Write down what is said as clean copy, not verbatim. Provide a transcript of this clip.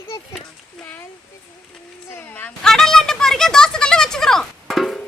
கடல் நண்டு பொறிக்க தோசைக்கல்ல வச்சுக்கிறோம்.